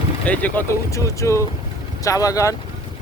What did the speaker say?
এই যে কত উঁচু উঁচু চা বাগান।